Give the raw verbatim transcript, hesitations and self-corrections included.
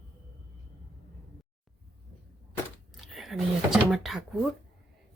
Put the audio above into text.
এখানে হচ্ছে আমার ঠাকুর।